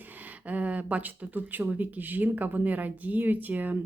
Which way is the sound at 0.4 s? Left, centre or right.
Right.